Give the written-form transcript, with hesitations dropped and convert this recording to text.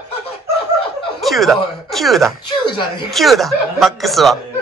9だ。9だ。 9じゃねえ。 9だ。マックスは。